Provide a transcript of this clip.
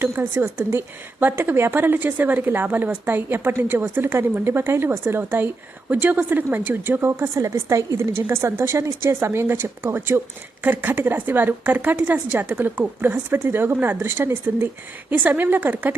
కలిసి వస్తుంది. వర్తక వ్యాపారాలు చేసే వారికి లాభాలు వస్తాయి. ఎప్పటి నుంచో వసూలు కాని మొండి బకాయిలు వసూలవుతాయి. ఉద్యోగస్తులకు మంచి ఉద్యోగ అవకాశాలు లభిస్తాయి. ఇది నిజంగా సంతోషాన్ని ఇచ్చే సమయంగా చెప్పుకోవచ్చు. కర్కాటక రాశి వారు. కర్కాటక రాశి జాతకులకు బృహస్పతి రోగమున అదృష్టాన్ని ఇస్తుంది. ఈ సమయంలో కర్కాటక